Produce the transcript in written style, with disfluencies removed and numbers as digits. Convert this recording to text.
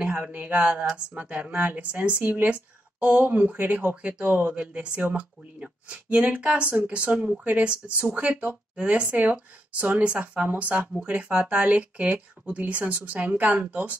Abnegadas, maternales, sensibles, o mujeres objeto del deseo masculino. Y en el caso en que son mujeres sujeto de deseo, son esas famosas mujeres fatales que utilizan sus encantos.